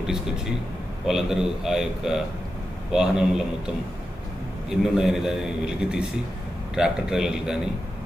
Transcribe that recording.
నోటీస్కి వచ్చి వాళ్ళందరూ ఆ యొక్క వాహనంలో మొత్తం ఎన్ని ఉన్నాయని దాన్ని వెలికి తీసి ట్రాక్టర్ ట్రైలర్లు కానీ.